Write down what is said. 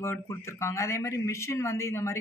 Word கொடுத்துருக்காங்க. அதே மாதிரி மிஷின் வந்து இந்த மாதிரி.